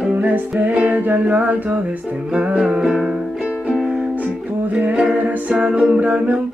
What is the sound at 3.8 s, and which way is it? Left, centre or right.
Music, right.